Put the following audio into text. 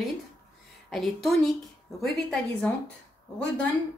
Elle est tonique, revitalisante, redonne.